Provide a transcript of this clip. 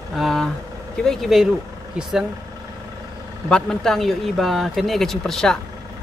Kiwei kiwei ruh ki seng. Bad mynta ngi ïohi ba kane ka jingpyrshah.